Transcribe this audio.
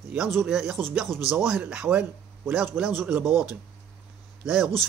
يأخذ بظواهر الأحوال ولا ينظر إلى البواطن، لا يغوص.